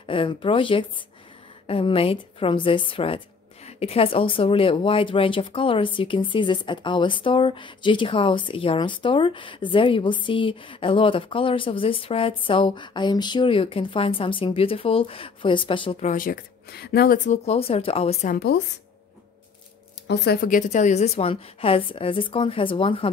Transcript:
projects made from this thread. It has also really a wide range of colors. You can see this at our store, JTHouse Yarn Store. There you will see a lot of colors of this thread, so I am sure you can find something beautiful for your special project. Now let's look closer to our samples. Also, I forget to tell you, this one has, this cone has 100.